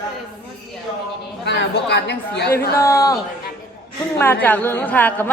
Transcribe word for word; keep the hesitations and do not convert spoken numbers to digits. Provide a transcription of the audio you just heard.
ขนาดบกัดยังเสีย เฮ้ยพี่น้อง เพิ่งมาจากเรืองทากับ